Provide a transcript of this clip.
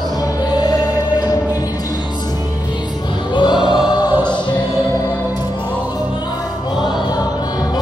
It is my worship. All of my.